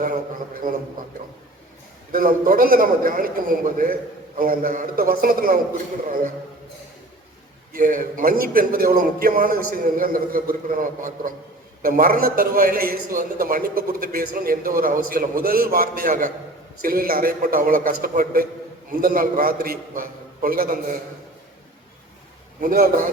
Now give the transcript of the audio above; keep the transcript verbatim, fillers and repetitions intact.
காணப்படுகிறத நம்ம பார்க்கிறோம். இதை நாம் தொடர்ந்து நம்ம தியானிக்கும் போது அவங்க அந்த அடுத்த வசனத்துல நாம குறிப்பிடுறாங்க, ஏ- மன்னிப்பு என்பது எவ்வளவு முக்கியமான விஷயம் என்று அந்த இடத்துல குறிப்பிட நம்ம பார்க்கிறோம். இந்த மரண தருவாயில இயேசு வந்து இந்த மன்னிப்பு குறித்து பேசணும்னு எந்த ஒரு அவசியம் இல்லை. முதல் வார்த்தையாக சிலுவையில் அறையப்பட்டு அவ்வளவு கஷ்டப்பட்டு முந்தின நாள் ராத்திரி கொல்கத்தா அந்த முந்தின நாள்.